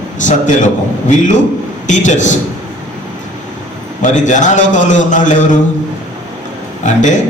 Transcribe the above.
సత్యలోకం. వీళ్ళు టీచర్స్. మరి జనాలోకంలో ఉన్న వాళ్ళు ఎవరు అంటే?